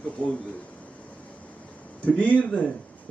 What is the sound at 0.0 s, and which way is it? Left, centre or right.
Speech, left.